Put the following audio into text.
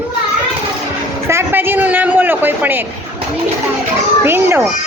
શાકભાજીનું નામ બોલો કોઈ પણ એક. ભીંડો.